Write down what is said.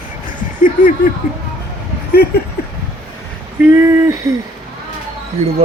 ఈడు.